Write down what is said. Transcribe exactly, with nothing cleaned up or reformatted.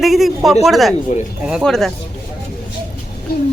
দেখি দেখি, প- পড়ে দেখ, পড়ে দেখ।